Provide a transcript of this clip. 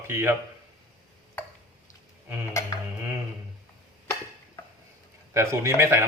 พีครับ แต่สูตรนี้ไม่ใส่น้ำ